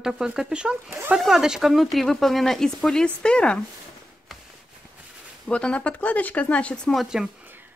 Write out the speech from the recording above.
Такой вот капюшон. Подкладочка внутри выполнена из полиэстера. Вот она подкладочка, значит, смотрим.